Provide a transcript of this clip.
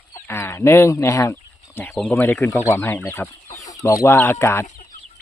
หนึ่งนะครับเนี่ยผมก็ไม่ได้ขึ้นข้อความให้นะครับ บอกว่าอากาศ